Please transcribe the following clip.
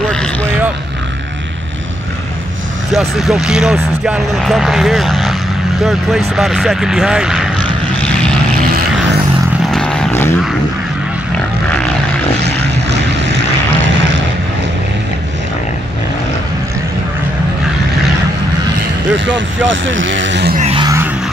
Work his way up. Justin Cokinos has got a little company here. Third place, about a second behind. Here comes Justin.